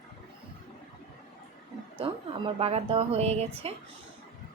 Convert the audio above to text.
তো আমার বাগার দেওয়া হয়ে গেছে।